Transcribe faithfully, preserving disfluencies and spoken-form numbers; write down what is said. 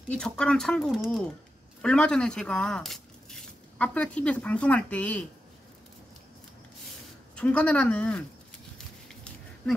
이 젓가락 참고로 얼마 전에 제가 아프리카 티비에서 방송할 때 종가네라는.